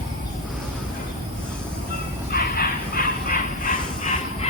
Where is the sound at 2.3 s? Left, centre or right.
Left.